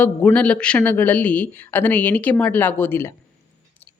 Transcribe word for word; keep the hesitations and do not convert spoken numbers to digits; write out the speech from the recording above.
ಗುಣಲಕ್ಷಣಗಳಲ್ಲಿ ಅದನ್ನು ಎಣಿಕೆ ಮಾಡಲಾಗೋದಿಲ್ಲ.